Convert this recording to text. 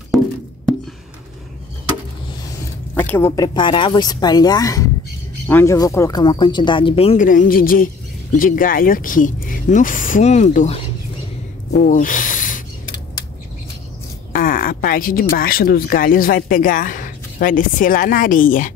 Aqui eu vou preparar, vou espalhar, onde eu vou colocar uma quantidade bem grande de galho aqui. No fundo, a parte de baixo dos galhos vai pegar, vai descer lá na areia.